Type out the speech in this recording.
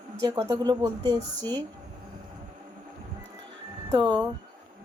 যে কথাগুলো বলতে এসেছি, তো।